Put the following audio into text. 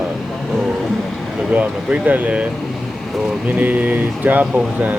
ဟိုဘယ်လိုပြောရမလဲ၊ပရိသတ်လည်းဟိုမြင်နေကျပုံစံ။